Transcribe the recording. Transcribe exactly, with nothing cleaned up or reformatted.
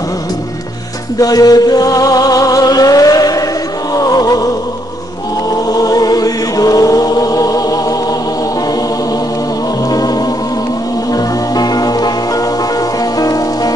Da je daleko moj dom.